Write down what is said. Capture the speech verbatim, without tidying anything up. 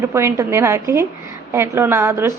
పోయి ఉంటుంది నాకు. ఎట్లో నా అదృష్టం.